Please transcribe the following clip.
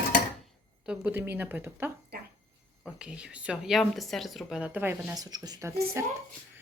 То буде мій напиток, так? Так. Окей, все, я вам десерт зробила. Давай, Ванесочку, сюди десерт.